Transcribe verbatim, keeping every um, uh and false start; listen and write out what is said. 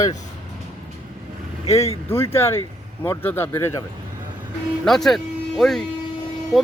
এই দুইটারই মর্যাদা বেড়ে যাবে। নচেত ওই।